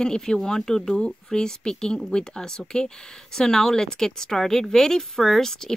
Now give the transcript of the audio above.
If you want to do free speaking with us. Okay, so now let's get started. Very first,